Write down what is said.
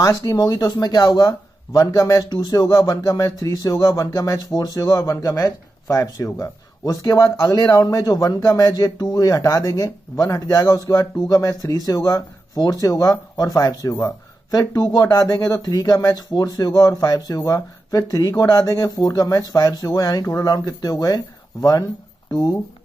5 team होगी तो उसमें क्या होगा, 1 का मैच 2 से होगा, 1 का मैच 3 से होगा, 1 का मैच 4 से होगा और 1 का मैच 5 से होगा। उसके बाद अगले राउंड में जो 1 का मैच ये 2 ये हटा देंगे, 1 हट जाएगा। उसके बाद 2 का मैच 3 से होगा, 4 से होगा और 5 से होगा। फिर 2 को हटा देंगे तो 3 का मैच 4 से होगा और 5 से होगा। फिर 3 को हटा देंगे, 4 का मैच 5 से होगा। यानी टोटल राउंड कितने हो गए, 1 2।